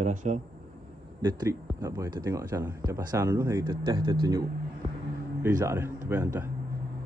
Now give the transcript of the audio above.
Rasa dia trip. Tak apa, kita tengok macam mana. Kita pasang dulu, kita test, kita tunjuk result dia. Terbaik tuan.